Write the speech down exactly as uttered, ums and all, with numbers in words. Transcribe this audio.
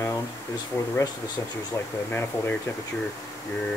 Is for the rest of the sensors, like the manifold air temperature, your